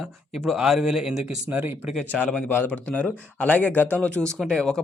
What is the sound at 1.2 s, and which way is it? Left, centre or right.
Speech, right.